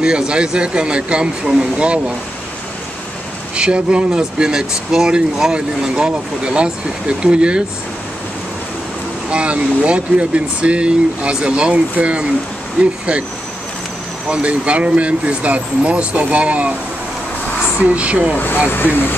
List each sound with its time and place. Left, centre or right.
0.0 s speech: centre
3.5 s speech: right
9.3 s speech: right
14.3 s speech: right
17.7 s speech: right
18.7 s speech: left